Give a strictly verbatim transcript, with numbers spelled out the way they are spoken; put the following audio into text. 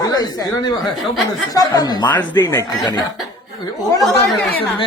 বিরিয়ানি হ্যাঁ, সব ভালো হয়েছে। আমি মার্ক দিই না একটুখানি। কোনো মার্কেরই না।